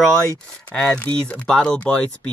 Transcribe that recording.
Try these Battle Bites.